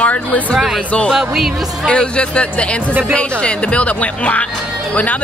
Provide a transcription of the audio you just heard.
Regardless of the result. But we just like, it was just the anticipation, the build-up went wah. But now